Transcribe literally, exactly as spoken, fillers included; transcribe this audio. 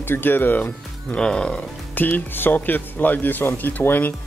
To get a uh, T socket like this one, T twenty.